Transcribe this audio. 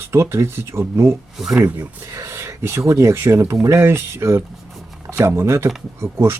131 гривню. І сьогодні, якщо я не помиляюсь, ця монета коштує.